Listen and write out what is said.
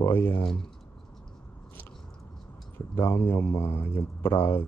ព្រោះអីដើមខ្ញុំប្រើ។